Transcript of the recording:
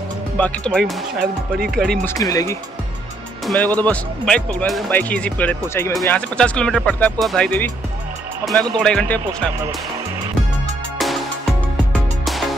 बाकी तो भाई शायद बड़ी गाड़ी मुश्किल मिलेगी, तो मेरे को तो बस बाइक पकड़ना है, बाइक ही ईजी पहुँचाएगी मेरे को। यहाँ से 50 किलोमीटर पड़ता है पूरा धारी देवी, और मेरे को 2-2.5 घंटे पहुँचना है अपना।